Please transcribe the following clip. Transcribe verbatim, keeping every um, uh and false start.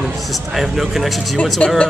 It's just I have no connection to you whatsoever.